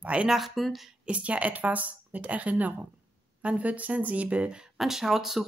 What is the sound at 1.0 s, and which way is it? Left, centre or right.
Speech, right.